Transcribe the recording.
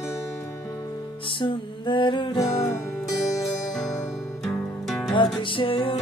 సుందరుడా, అతిశయుడా.